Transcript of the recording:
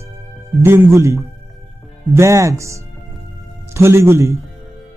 ডিমগুলি। Bags, থলিগুলি।